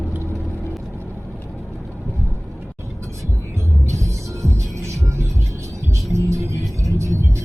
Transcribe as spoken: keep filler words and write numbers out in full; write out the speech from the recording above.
Kafamda.